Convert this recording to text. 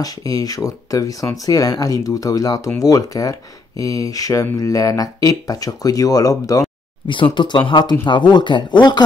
És ott viszont szélen elindult, ahogy látom, Walker, és Müllernek éppen csak, hogy jó a labda. Viszont ott van hátunknál Walker, Walker!